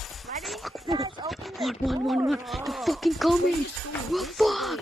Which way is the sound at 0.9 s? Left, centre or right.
Centre.